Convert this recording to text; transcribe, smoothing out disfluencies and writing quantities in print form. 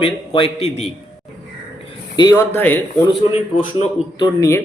কয়েকটি দিক। এই অধ্যায়ের অনুশীলনীর প্রশ্ন উত্তর নিয়ে।